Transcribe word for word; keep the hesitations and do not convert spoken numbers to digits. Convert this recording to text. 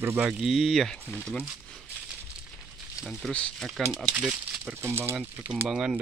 Berbagi ya teman-teman, dan terus akan update perkembangan-perkembangan.